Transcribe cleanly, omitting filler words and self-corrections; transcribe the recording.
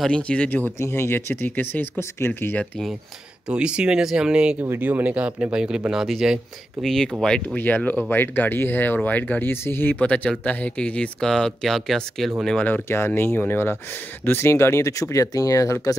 सारी चीज़ें जो होती हैं ये अच्छे तरीके से इसको स्केल की जाती हैं। तो इसी वजह से हमने एक वीडियो मैंने कहा अपने भाइयों के लिए बना दी जाए, क्योंकि ये एक वाइट गाड़ी है और वाइट गाड़ी से ही पता चलता है कि ये इसका क्या क्या स्केल होने वाला है और क्या नहीं होने वाला। दूसरी गाड़ियाँ तो छुप जाती हैं, हल्का सा।